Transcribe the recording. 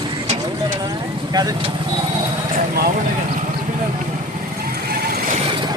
కాదు.